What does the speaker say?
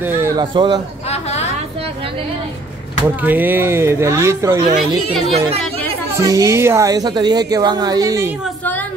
De la soda. Ajá. ¿Por qué? De litro y de litro. Sí, a esa te dije que van ahí.